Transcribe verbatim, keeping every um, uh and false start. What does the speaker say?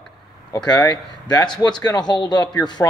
Okay? That's what's gonna hold up your front.